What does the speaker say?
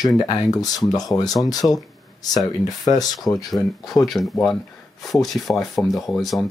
During the angles from the horizontal, so in the first quadrant, quadrant 1, 45 from the horizontal.